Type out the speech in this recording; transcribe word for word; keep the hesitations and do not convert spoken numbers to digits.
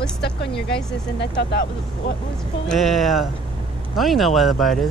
Was stuck on your guys' and I thought that was what was pulling. Yeah. Now you know where the bird is.